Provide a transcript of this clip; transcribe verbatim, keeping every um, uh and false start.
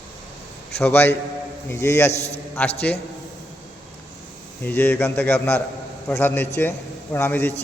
সবাই নিজেই আস আসছে, নিজে এখান থেকে আপনার প্রসাদ নিচ্ছে, প্রণামী দিচ্ছে।